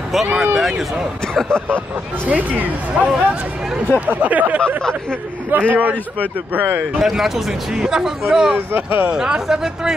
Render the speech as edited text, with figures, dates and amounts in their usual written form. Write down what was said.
But my bag is up. Twinkies. He already spent the bread. That's nachos and cheese. That's from 973.